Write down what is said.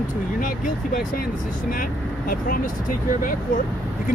To me. You're not guilty by signing this. This and that. I promise to take care of it at court. You can.